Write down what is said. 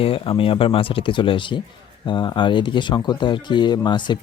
আমি আবার মাছহাটিতে চলে আসি। আর এদিকে শঙ্করদা আর কি মাছের।